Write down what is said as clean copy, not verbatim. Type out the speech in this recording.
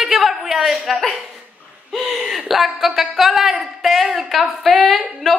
Qué más voy a dejar. La Coca-Cola, el té, el café, no.